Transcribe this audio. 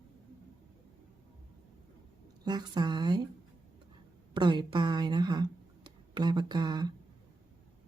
ลากซ้าย ปล่อยปลายนะคะ ปลายปากกา